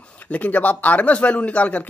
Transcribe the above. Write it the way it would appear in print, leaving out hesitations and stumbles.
लेकिन जब आप RMS value निकाल करके।